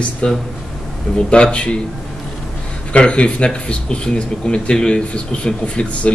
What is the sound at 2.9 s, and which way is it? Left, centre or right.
Speech, left.